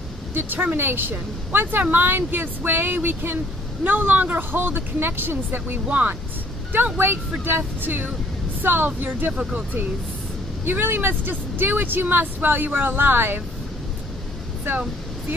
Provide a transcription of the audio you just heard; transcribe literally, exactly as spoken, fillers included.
Determination. Once our mind gives way, we can no longer hold the connections that we want. Don't wait for death to solve your difficulties. You really must just do what you must while you are alive. So, see you.